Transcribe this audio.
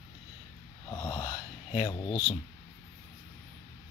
Oh, how awesome.